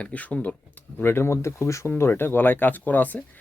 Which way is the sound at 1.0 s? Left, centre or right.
Left.